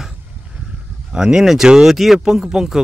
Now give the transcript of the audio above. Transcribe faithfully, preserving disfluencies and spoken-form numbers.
아, 니는 저 뒤에 벙커 벙커.